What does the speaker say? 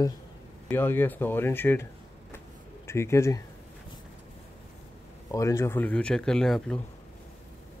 ये आ गया इसका ऑरेंज शेड, ठीक है जी। ऑरेंज का full view check कर लें आप लोग।